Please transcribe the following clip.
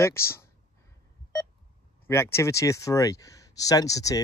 Reactivity of 3. Sensitive.